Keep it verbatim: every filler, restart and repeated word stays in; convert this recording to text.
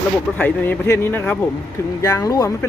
ระบบรถไถในประเทศนี้นะครับผมถึงยางรั่วไม่เป็น